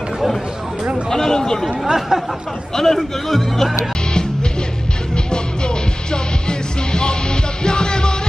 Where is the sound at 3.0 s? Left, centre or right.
Centre.